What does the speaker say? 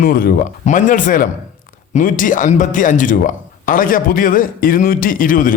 100 രൂപ. മഞ്ഞൾ സേലം 155 രൂപ. അടയ്ക്ക പുതിയത് 220 രൂപ.